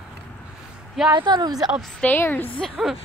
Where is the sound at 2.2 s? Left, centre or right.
Left.